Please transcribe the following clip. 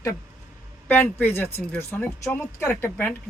একটা প্যান্ট পেয়ে যাচ্ছেন ভিউয়ার্স, অনেক চমৎকার একটা প্যান্ট।